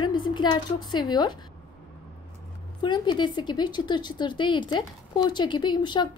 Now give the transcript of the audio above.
Bizimkiler çok seviyor. Fırın pidesi gibi çıtır çıtır değil de poğaça gibi yumuşak.